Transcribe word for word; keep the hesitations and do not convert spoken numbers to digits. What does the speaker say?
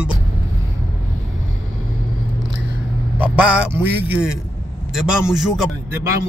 Papa muyiki deba mujuka deba.